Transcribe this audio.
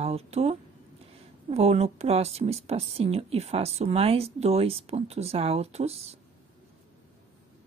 Alto. Vou no próximo espacinho e faço mais 2 pontos altos.